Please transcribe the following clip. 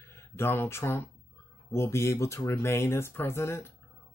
Donald Trump will be able to remain as president?